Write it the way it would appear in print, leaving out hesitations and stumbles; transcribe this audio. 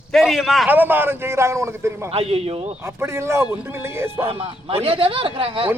தெரியுமா? அவமானம் செய்யறாங்கன்னு உனக்கு தெரியுமா? ஐயோ, அப்படி எல்லாம் ஒன்றுமில்லையே சுவாமி. மரியாதையா தான் இருக்கிறாங்க.